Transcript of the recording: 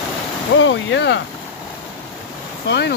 Oh yeah, finally.